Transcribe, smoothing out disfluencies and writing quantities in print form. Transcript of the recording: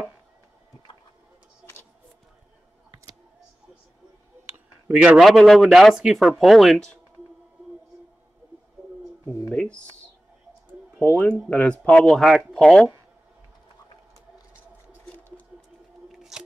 We got Robert Lewandowski for Poland. Base. Poland. That is Pablo Hack Paul.